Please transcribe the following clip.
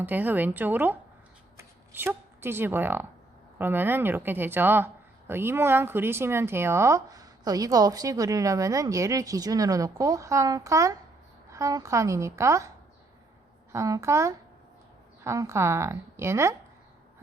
상태에서 왼쪽으로 슉 뒤집어요. 그러면은 이렇게 되죠. 이 모양 그리시면 돼요. 그래서 이거 없이 그리려면은 얘를 기준으로 놓고 한 칸, 한 칸이니까 한 칸, 한 칸. 얘는